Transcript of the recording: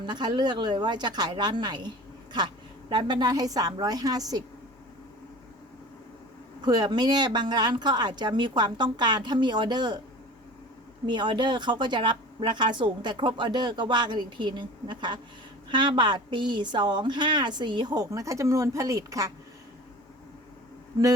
นะคะ เลือกเลยว่าจะขายร้านไหนค่ะ ร้านบรรณาให้ 350 เผื่อไม่แน่บางร้านเขาอาจจะมีความต้องการถ้ามีออเดอร์ มีออเดอร์เขาก็จะรับราคาสูงแต่ครบออเดอร์ก็ว่ากันอีกทีนึงนะคะ 5 บาทปี 2546 นะคะจำนวนผลิตค่ะ